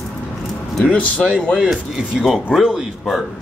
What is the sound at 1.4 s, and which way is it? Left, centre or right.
Speech, centre.